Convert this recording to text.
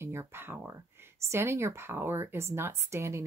in your power. Standing in your power is not standing